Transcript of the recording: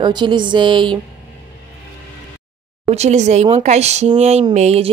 Eu utilizei uma caixinha e meia de